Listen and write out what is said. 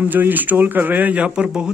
हम जो इंस्टॉल कर रहे हैं यहाँ पर बहुत।